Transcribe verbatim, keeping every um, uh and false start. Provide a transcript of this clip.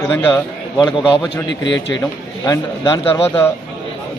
విధంగా వాళ్ళకి ఒక ఆపర్చునిటీ క్రియేట్ చేయడం. అండ్ దాని తర్వాత.